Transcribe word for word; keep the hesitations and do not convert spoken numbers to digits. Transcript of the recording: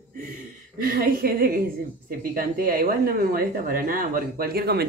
Hay gente que se, se picantea, igual no me molesta para nada, porque cualquier comentario.